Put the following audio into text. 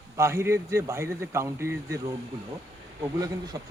বাহিরের যে কাউন্ট্রির যে রোডগুলো, ওগুলো কিন্তু সব।